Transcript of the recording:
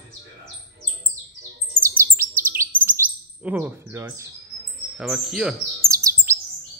Ô, filhote. Tava aqui, ó.